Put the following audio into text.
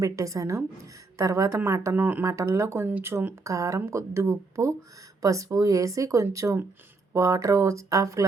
పెట్టేశాను. తర్వాత మటన్లో కొంచెం కారం, కొద్దిగా ఉప్పు, పసుపు వేసి కొంచెం వాటర్ హాఫ్.